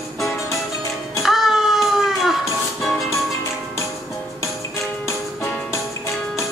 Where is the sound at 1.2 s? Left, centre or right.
Centre.